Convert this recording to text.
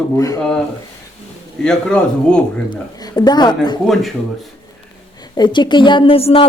Собою, а якраз вовремя. Да. В мене кончилось. Тільки я не знала.